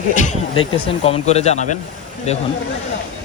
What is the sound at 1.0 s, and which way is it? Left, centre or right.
Speech, centre.